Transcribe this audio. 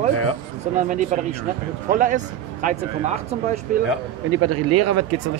Volt, sondern wenn die Batterie voller ist, 13,8 zum Beispiel, wenn die Batterie leerer wird, geht es in